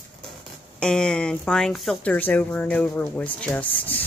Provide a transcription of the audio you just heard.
And buying filters over and over was just